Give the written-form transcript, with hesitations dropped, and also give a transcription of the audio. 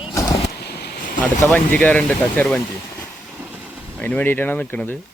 അടുത്ത വഞ്ചി കയറുണ്ട് കേട്ടോ, ചെറുവഞ്ചി. അതിന് വേണ്ടിയിട്ടാണ് നിൽക്കുന്നത്.